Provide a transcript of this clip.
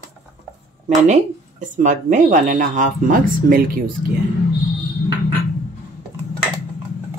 मैंने इस मग में 1.5 mugs milk use किया है।